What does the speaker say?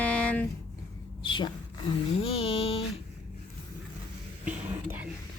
Siya. Ani. Dan.